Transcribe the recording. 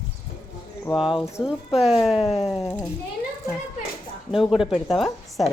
Wow, super. నువ్వు కూడా పెడతావా? సరే.